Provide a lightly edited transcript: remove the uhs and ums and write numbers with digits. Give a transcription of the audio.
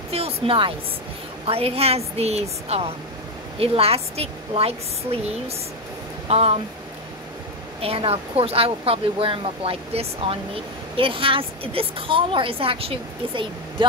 Feels nice. It has these elastic-like sleeves. And of course, I will probably wear them up like this on me. It has, this collar is actually is a